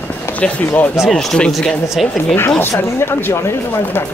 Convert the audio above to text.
It's definitely right. He's going to struggle to get in the team for Newcastle. I'm selling it, and Johnny.